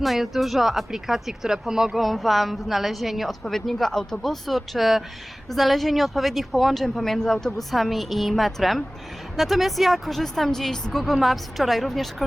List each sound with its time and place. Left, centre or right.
0.0 s speech: centre